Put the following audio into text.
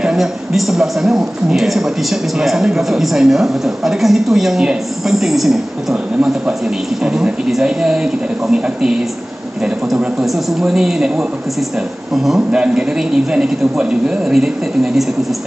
Kerana di sebelah sana mungkin saya buat t-shirt, di sebelah sana graphic designer. Adakah itu yang penting di sini? Betul, memang tepat sekali. Kita ada graphic designer, kita ada comic artist, kita ada photographer. So semua ni network ecosystem. Dan gathering event yang kita buat juga related dengan this ecosystem.